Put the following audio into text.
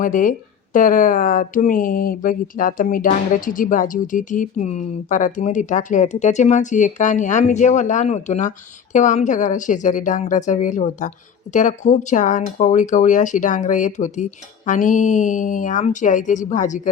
मध्ये तर तुम्ही बघितलं, आता मी डांगराची जी भाजी होती ती परातीमध्ये टाकली आहे. तर त्याच्या मागची एक कहाणी, आम्ही जेव्हा लहान होतो ना तेव्हा आमच्या घरात शेजारी डांगराचा वेल होता. त्याला खूप छान कवळी कवळी अशी डांगरं येत होती आणि आमची आई त्याची भाजी.